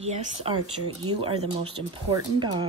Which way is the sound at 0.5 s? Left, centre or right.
Centre.